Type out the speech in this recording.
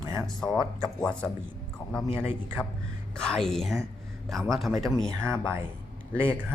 นะฮะซอสกับวาซาบิของเรามีอะไรอีกครับ ไข่ฮะถามว่าทำไมต้องมี 5 ใบเลข